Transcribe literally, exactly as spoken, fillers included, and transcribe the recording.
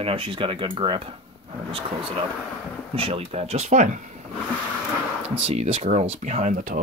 I know she's got a good grip. I'll just close it up, and she'll eat that just fine. Let's see, this girl's behind the tub.